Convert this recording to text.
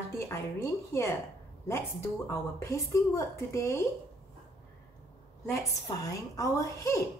Auntie Irene here. Let's do our pasting work today. Let's find our head.